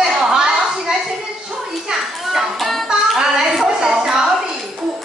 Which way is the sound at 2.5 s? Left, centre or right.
Centre.